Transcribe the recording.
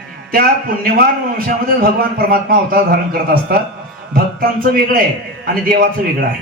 त्या पुण्यवान वंशामध्ये भगवान परमात्मा अवतार धारण करत असतात. भक्तांचं वेगळं आहे आणि देवाचं वेगळं आहे.